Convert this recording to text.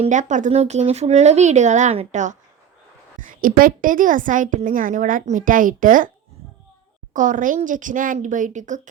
എന്റെ അപ്പുറത്ത് നോക്കി കഴിഞ്ഞാൽ ഫുള്ള് വീടുകളാണ് കേട്ടോ. ഇപ്പോൾ 8 ദിവസമായിട്ടുണ്ട് ഞാനിവിടെ അഡ്മിറ്റായിട്ട്. കുറേ ഇഞ്ചക്ഷനും ആൻറ്റിബയോട്ടിക്കൊക്കെ.